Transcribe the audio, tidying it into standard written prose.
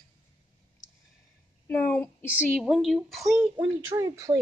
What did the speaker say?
Now, you see, when you try to play